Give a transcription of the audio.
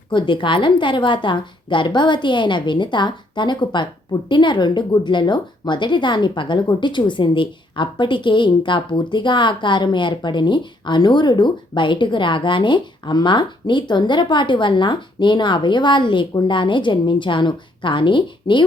కొద్ది కాలం తర్వాత గర్భవతి అయిన వినత తనకు పుట్టిన రెండు గుడ్లలో మొదటి దాన్ని పగలగొట్టి చూసింది. అప్పటికే ఇంకా పూర్తిగా ఆకారం ఏర్పడని అనూరుడు బయటకు రాగానే, అమ్మా, నీ తొందరపాటు వలన నేను అవయవాలు లేకుండానే జన్మించాను. కానీ నీవు